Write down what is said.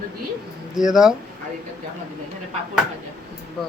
দিয়ে দাও। আর এটা আমার জন্য এখানে পাঁপড় ভাজা। বাহ।